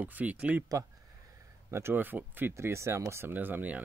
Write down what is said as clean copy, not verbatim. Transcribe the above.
Fi klipa. Znači ovo je Fi 378, ne znam ni ja.